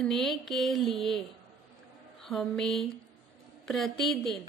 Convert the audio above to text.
के लिए हमें प्रतिदिन।